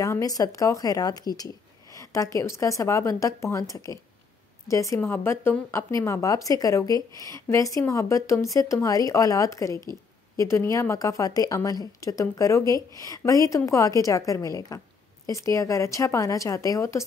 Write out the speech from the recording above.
राह में सदका और खैरात कीजिए ताकि उसका सवाब उन तक पहुंच सके। जैसी मोहब्बत तुम अपने माँ बाप से करोगे वैसी मोहब्बत तुमसे तुम्हारी औलाद करेगी। ये दुनिया मकाफ़ात अमल है, जो तुम करोगे वही तुमको आगे जाकर मिलेगा। इसलिए अगर अच्छा पाना चाहते हो तो।